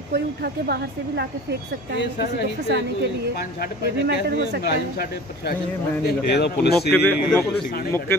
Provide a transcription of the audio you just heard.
कोई उठा के बाहर से भी ला के फेंक सकता है किसी को फंसाने के लिए, ये भी मैटर हो सकता है। ਇਹ ਤਾਂ ਪੁਲਿਸ ਮੌਕੇ।